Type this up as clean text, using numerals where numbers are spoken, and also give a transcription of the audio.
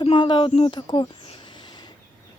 Мала одну таку.